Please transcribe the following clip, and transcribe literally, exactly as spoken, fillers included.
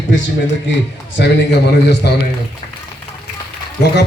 చెప్పేసి మీ అందరికీ సవినయంగా మనవి చేస్తా ఉన్నాను. ఒక.